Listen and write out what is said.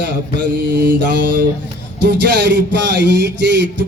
बंदा, तुझ्या रिपाईचे.